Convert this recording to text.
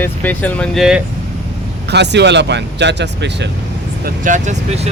Special म्हणजे खासीवाला पान, चाचा special. तर चाचा स्पेशल.